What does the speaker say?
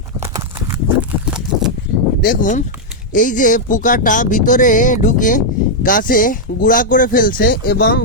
দেখুন, এই যে পোকাটা ভিতরে ঢুকে গাছে গুঁড়া করে ফেলছে এবং